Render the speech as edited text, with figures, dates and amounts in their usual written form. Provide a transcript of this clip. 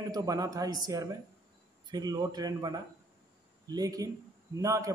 तो बना था इस शेयर में, फिर लो ट्रेंड बना, लेकिन ना के।